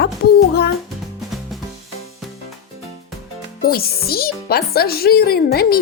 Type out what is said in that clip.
Папуга. Усі пасажири на